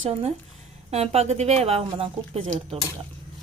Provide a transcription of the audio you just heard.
ഒന്ന് പകുതി വേവാകുമ്പോൾ നമുക്ക് ഉപ്പ് ചേർത്ത് കൊടുക്കാം.